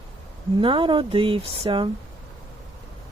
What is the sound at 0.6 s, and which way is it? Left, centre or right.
Speech, right.